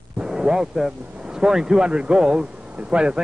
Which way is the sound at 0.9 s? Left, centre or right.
Right.